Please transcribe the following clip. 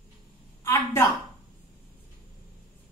আড্ডা।